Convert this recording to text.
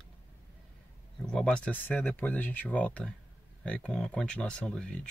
Eu vou abastecer, depois a gente volta aí com a continuação do vídeo.